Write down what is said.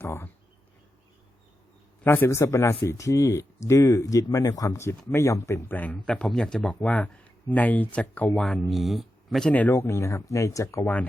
ต่อ ราศีพฤษภเป็นราศีที่ดื้อยึดมั่นในความคิดไม่ยอมเปลี่ยนแปลง แต่ผมอยากจะบอกว่าในจักรวาลนี้ ไม่ใช่ในโลกนี้นะครับ ในจักรวาล